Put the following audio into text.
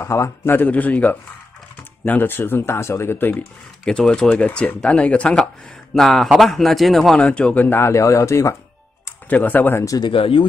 好吧？那这个就是一个两者尺寸大小的一个对比，给各位做一个简单的一个参考。那好吧，那今天的话呢，就跟大家聊聊这一款这个赛博坦之这个 U。